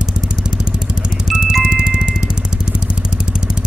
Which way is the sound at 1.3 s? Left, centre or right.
Centre.